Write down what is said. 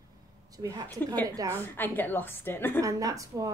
So we had to cut it down. And get lost in. And that's why.